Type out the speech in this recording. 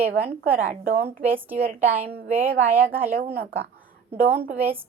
जेवण करा. Don't waste your time. वेळ वाया घालवू नका. Don't waste.